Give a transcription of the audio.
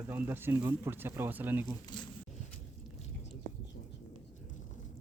जाऊन दर्शन घेऊन पुढच्या प्रवासाला निघू.